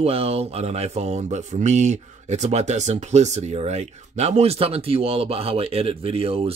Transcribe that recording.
well on an iPhone, but for me, it's about that simplicity, all right? Now, I'm always talking to you all about how I edit videos.